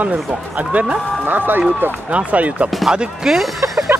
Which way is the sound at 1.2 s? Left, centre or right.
Right.